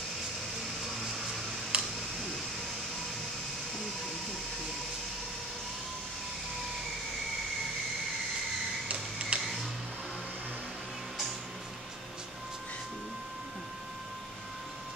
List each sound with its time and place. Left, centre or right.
1.7 s tick: right
8.8 s printer: right